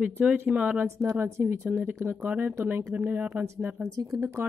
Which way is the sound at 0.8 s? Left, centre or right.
Right.